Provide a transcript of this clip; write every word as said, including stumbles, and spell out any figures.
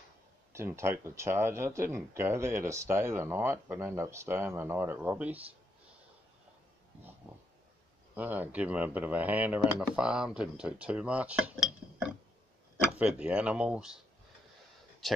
Didn't take the charger. Didn't go there to stay the night, but ended up staying the night at Robbie's. Uh, give him a bit of a hand around the farm. Didn't do too much. I fed the animals.